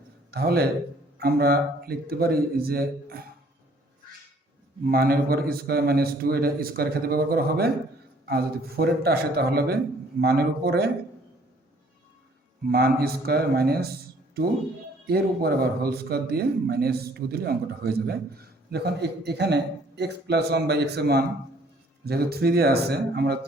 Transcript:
তাহলে আমরা লিখতে পারি যে মানের উপর square minus two, এটা স্কোয়ার ক্ষেত্রে ব্যবহার করা হবে। আর যদি ফোরেরটা আসে, তাহলে হবে মানের উপরে মান square minus two, এর উপর আবার হোল স্কোয়ার দিয়ে মাইনাস টু দিলে অঙ্কটা হয়ে যাবে। দেখুন, এখানে x plus one by এক্সের মান যেহেতু থ্রি দিয়ে আছে, আমরা।